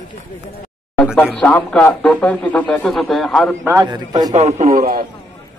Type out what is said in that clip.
लगभग शाम का दोपहर के जो मैचेस होते हैं, हर मैच पैसा वसूल हो रहा है।